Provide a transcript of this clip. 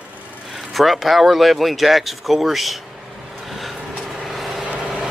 Front power leveling jacks, of course.